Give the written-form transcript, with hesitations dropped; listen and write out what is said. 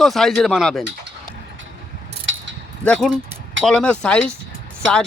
সাইজের বানাবেন। দেখুন কলমের সাইজ 4।